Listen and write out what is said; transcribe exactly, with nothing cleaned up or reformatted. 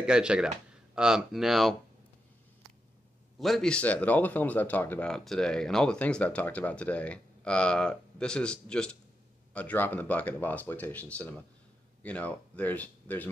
Gotta check it out. Um, now, let it be said that all the films that I've talked about today and all the things that I've talked about today, uh, this is just a drop in the bucket of Ozploitation cinema. You know, there's there's.